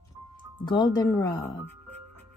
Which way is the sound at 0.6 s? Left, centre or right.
Centre.